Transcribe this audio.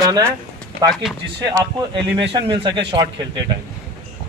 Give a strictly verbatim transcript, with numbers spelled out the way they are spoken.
है ताकि जिससे आपको एलिवेशन मिल सके शॉट खेलते टाइम।